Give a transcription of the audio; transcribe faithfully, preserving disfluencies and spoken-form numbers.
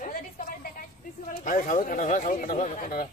হ্যাঁ, সবাই কাটা, সবাই কাটা, কাটা।